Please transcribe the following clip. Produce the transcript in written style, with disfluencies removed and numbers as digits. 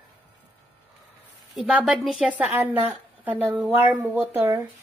Ibabad ni siya sa ana kanang warm water.